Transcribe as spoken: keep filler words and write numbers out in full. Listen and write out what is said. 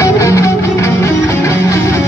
(no speech)